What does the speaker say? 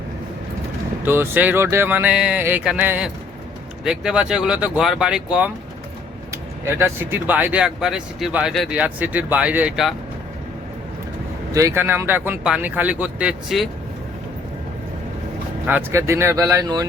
তো সেই রোডে মানে এইখানে দেখতে পাচ্ছ এগুলো তো ঘর বাড়ি কম, এটা সিটির বাইরে, একবারে সিটির বাইরে, রিয়াদ সিটির বাইরে এটা। তো এইখানে আমরা এখন পানি খালি করতে এসেছি। আজকের দিনের বেলায় নো।